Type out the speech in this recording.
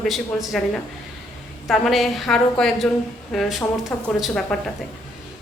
বেশি বলেছে জানি না, তার মানে আরও কয়েকজন সমর্থক করেছে ব্যাপারটাতে।